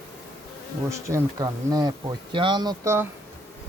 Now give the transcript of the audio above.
Вощинка не потягнута.